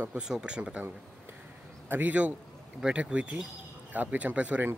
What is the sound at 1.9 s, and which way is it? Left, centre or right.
Speech, right.